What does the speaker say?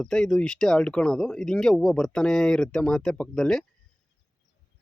ಇದು ಇಷ್ಟೇ ಹರಡ್ಕೊಳೋದು. ಇದು ಹಿಂಗೆ ಹೂವು ಬರ್ತಾನೇ ಇರುತ್ತೆ ಮತ್ತೆ ಪಕ್ಕದಲ್ಲಿ.